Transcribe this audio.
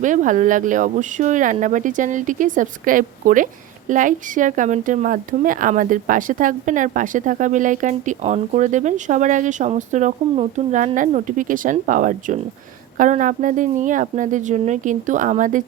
ভালো লাগলে অবশ্যই রান্নাবাটি চ্যানেলটিকে সাবস্ক্রাইব করে লাইক, শেয়ার, কমেন্টের মাধ্যমে আমাদের পাশে থাকবেন আর পাশে থাকা বেল আইকনটি অন করে দেবেন সবার আগে সমস্ত রকম নতুন রান্নার নোটিফিকেশান পাওয়ার জন্য। কারণ আপনাদের নিয়ে আপনাদের জন্যই কিন্তু আমাদের।